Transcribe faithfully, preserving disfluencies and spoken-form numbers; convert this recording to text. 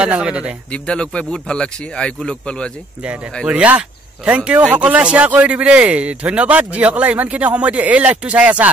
নালাগে দে দে। দীপদা লগ পাই বহুত ভাল লাগছি, আইকো লগ পালো আজি। দে দে, বঢ়িয়া, thank you. সকলোৱে শ্বেয়াৰ কৰি দিবি দেই। ধন্যবাদ যিসকলে ইমানখিনি সময় দি এই লাইভটো চাই আছা।